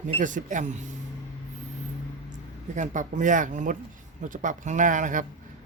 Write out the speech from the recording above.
นี่ก็ 10 แอมป์ ในการปรับก็ไม่ยากสมมติเราจะปรับข้างหน้านะครับ